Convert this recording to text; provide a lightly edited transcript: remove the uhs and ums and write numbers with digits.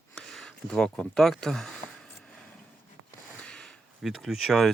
Два контакта. Відключаються.